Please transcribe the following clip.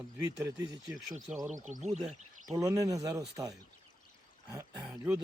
2-3 тисячі, якщо цього року буде, полонини заростають. Люди.